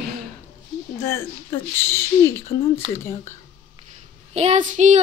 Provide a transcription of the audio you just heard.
Da chi kanam tsi diag.